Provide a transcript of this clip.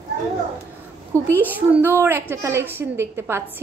খুবই সুন্দর একটা কালেকশন দেখতে পাচ্ছি।